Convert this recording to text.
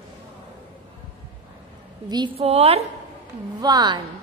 V for van.